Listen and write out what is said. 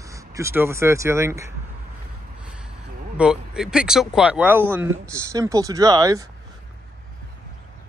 Just over 30, I think. But it picks up quite well and simple to drive.